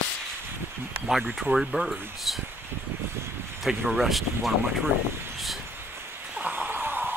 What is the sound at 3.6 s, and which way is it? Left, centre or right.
Speech, centre.